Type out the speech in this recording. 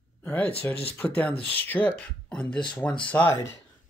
All right, so I just put down the strip on this one side.